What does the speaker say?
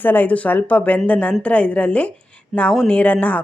ಸಲ ಇದು ಸ್ವಲ್ಪ ಬೆಂದ ನಂತರ ಇದರಲ್ಲಿ ನಾವು ನೀರನ್ನು.